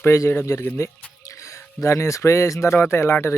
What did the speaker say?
Spray చేయడం జరిగింది. దాన్ని స్ప్రే చేసిన తర్వాత ఎలాంటి.